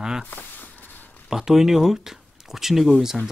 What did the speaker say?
Батуяны хувьд 31% санал.